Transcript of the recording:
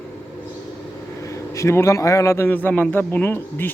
Şimdi buradan ayarladığınız zaman da bunu diş